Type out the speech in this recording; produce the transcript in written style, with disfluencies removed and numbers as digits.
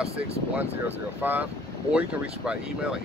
61005, or you can reach me by email at